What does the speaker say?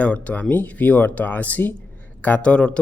অর্থ আমি, ফি অর্থ আসি, কাতর অর্থ।